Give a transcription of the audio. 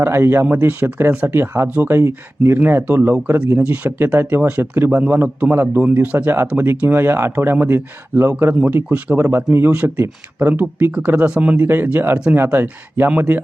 आहे. यामध्ये शेतकऱ्यांसाठी हा जो काही निर्णय आहे तो लवकरच घेण्याची शक्यता आहे. तेव्हा शेतकरी बांधवांनो, तुम्हाला 2 दिवसाच्या आतमध्ये किंवा या आठवड्यामध्ये लवकरच मोठी खुशखबर बातमी येऊ शकते. परंतु पीक कर्जासंबंधी काही जे अडचणी आता आहे यामध्ये.